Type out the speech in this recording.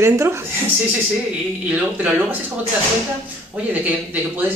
Dentro. Sí, y luego, pero luego así es como te das cuenta, oye, de que puedes.